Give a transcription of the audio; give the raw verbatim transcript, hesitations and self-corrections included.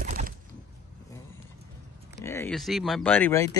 Yeah, you see my buddy right there.